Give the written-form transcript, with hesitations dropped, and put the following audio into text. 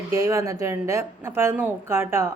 റെഡിയായി വന്നിട്ടുണ്ട്. അപ്പോൾ അത് നോക്കാം കേട്ടോ.